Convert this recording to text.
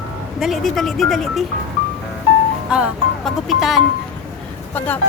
Dali di, dali di, dali di. Ah, pagupitan.